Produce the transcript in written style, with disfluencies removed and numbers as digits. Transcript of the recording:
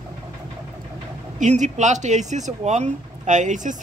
ইনজি প্লাস্ট HS 1 HS।